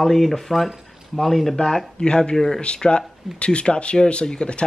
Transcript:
MOLLE in the front, MOLLE in the back. You have your strap, two straps here, so you could attach.